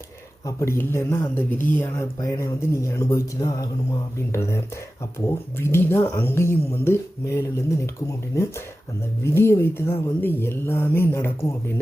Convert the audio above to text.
அப்படி இல்லைன்னா அந்த விதியான பயனை வந்து நீங்கள் அனுபவித்து தான் ஆகணுமா அப்படின்றத. அப்போது விதி தான் அங்கேயும் வந்து மேலிருந்து நிற்கும் அப்படின்னு, அந்த விதியை வைத்து தான் வந்து எல்லாமே நடக்கும் அப்படின்னு.